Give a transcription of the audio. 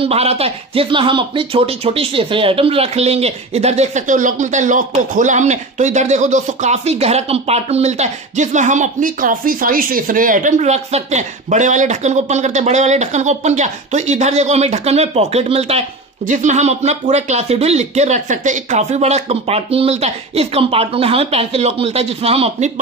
बाहर आता है जिसमें हम अपनी छोटी छोटी स्टेशनरी आइटम रख लेंगे। इधर देख सकते हो लॉक मिलता है, लॉक को खोला हमने तो इधर देखो दोस्तों काफी गहरा कंपार्टमेंट मिलता है जिसमें हम अपनी काफी सारी स्टेशनरी आइटम रख सकते हैं। बड़े वाले ढक्कन को ओपन करते हैं, बड़े वाले ढक्कन को ओपन किया तो इधर देखो हमें ढक्कन में पॉकेट मिलता है जिसमें हम अपना पूरा क्लास शेड्यूल लिख के रख सकते हैं। एक काफी बड़ा कंपार्टमेंट मिलता है, इस कंपार्टमेंट में हमें पेंसिल लॉक मिलता है जिसमें हम अपनी